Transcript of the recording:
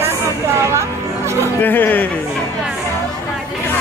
Hey.